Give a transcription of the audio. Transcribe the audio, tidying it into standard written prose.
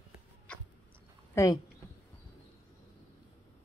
Hey.